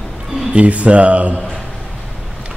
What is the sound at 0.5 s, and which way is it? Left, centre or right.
Speech, right.